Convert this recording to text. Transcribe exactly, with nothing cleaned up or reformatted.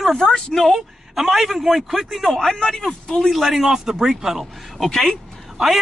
Reverse? No. Am I even going quickly? No, I'm not even fully letting off the brake pedal, okay? I